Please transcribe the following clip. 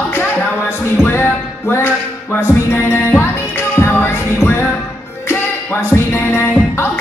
Now watch me whip, whip, watch me nae nae. Now watch me whip, watch me nae nae.